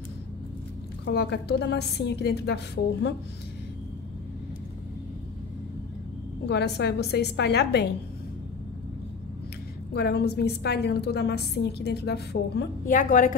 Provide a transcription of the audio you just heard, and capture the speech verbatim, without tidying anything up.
Coloca toda a massinha aqui dentro da forma. Agora só é você espalhar bem. Agora vamos vir espalhando toda a massinha aqui dentro da forma. E agora que